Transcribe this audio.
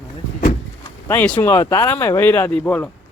તઈ શું આવે તારામાં વૈરાદી બોલો.